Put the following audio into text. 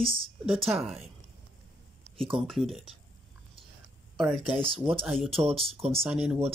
Is the time, he concluded. Alright guys, what are your thoughts concerning what